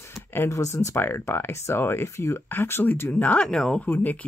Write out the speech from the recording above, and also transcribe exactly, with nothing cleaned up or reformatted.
and was inspired by. So if you actually do not know who Nikki